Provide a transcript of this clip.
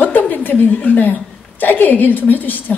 어떤 빈틈이 있나요? 짧게 얘기를 좀 해주시죠.